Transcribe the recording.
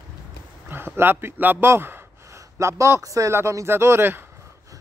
La box e l'atomizzatore.